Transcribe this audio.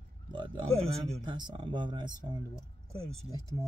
باید بیام برم پس هم با برم اصفهان دوباره. کو عروسی داری؟ احتمال.